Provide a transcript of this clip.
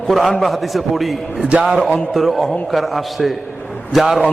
কোরআন বা হাদিসে পড়ি, যার অন্তরে অহংকার আসছে, যার